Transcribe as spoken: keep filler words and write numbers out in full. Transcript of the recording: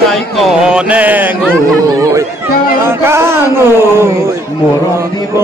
Konengoi kangoi morom.